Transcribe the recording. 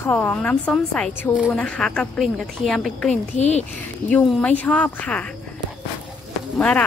ของน้ำส้มสายชูนะคะ กับกลิ่นกระเทียมเป็นกลิ่นที่ยุงไม่ชอบค่ะ เมื่อเรา